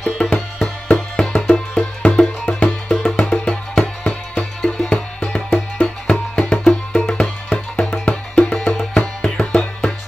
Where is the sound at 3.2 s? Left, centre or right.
Left.